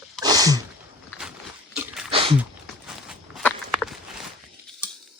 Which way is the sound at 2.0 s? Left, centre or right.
Centre.